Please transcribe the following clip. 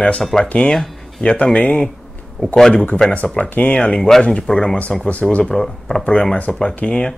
Nessa plaquinha, e é também o código que vai nessa plaquinha, a linguagem de programação que você usa para programar essa plaquinha.